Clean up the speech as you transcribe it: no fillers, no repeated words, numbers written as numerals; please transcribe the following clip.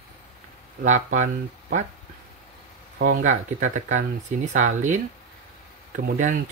84. Oh enggak, kita tekan sini salin. Kemudian.